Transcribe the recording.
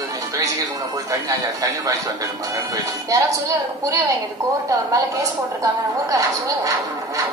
நீங்க பேசிக்கிறதுக்கு முன்ன போய் தண்ணி பாய்ச்சி வந்துடுமா? யாராவது சொல்லி அவருக்கு புரிய வைங்க. இது கோர்ட், அவர் மேல கேஸ் போட்டிருக்காங்க, ஊருக்காரங்க சொல்லுங்க.